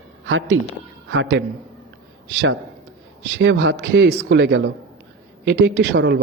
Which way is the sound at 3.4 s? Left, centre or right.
Right.